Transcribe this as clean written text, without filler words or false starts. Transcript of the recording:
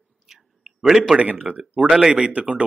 வெளிப்படுகின்றது. உடலை வைத்துக்கொண்டு.